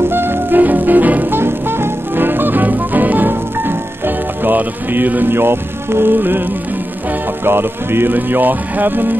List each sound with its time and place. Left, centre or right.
0.1 s music: right
1.3 s music: right
7.4 s speech: right